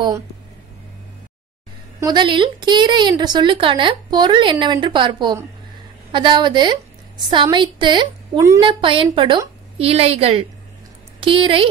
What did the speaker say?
முதலில் கீரை என்ற சொல்லுக்கான பொருள் என்னவென்று பார்ப்போம். அதாவது சமைத்து உண்ண பயன்படும் இலைகள். கீரை.